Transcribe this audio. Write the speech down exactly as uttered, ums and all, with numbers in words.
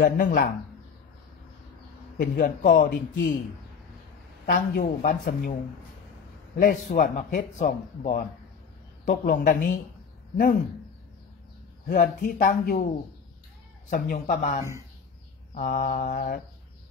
อนหนึ่งหลัง เป็นเฮือนก่อดินจี้ ตั้งอยู่บ้านสำยุง และสวนมะเพชรสองบอน ตกลงดังนี้หนึ่ง เฮือนที่ตั้งอยู่ สำยุงประมาณ อ่า